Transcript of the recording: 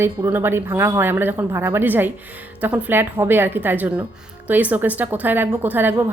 এই পুরোনো বাড়ি ভাঙা হয়, আমরা যখন ভাড়া বাড়ি যাই তখন ফ্ল্যাট হবে আর কি, তাই জন্য। তো এই শোকেসটা কোথায় রাখবো কোথায় রাখবো।